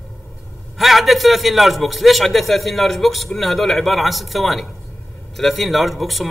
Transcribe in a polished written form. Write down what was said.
هاي عديت 30 large box. ليش عديت 30 large box؟ قلنا هذول عبارة عن 6 ثواني. 30 large box هم.